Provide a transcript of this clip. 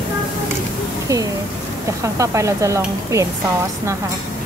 โอเค เดี๋ยวครั้งต่อไปเราจะลองเปลี่ยนซอสนะคะ